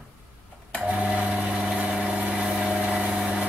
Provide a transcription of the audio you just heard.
(no speech)